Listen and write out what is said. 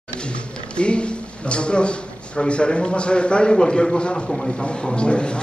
Y nosotros revisaremos más a detalle, cualquier cosa nos comunicamos con ustedes.